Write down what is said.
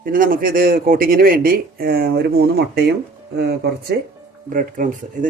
പിന്നെ നമുക്കിത് കോട്ടിങ്ങിന് വേണ്ടി ഒരു 3 മുട്ടയും കുറച്ച് ബ്രെഡ് ക്രംസ്. ഇത്.